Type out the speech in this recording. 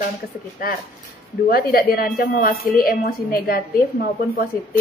Ke sekitar. Dua, tidak dirancang mewakili emosi negatif maupun positif.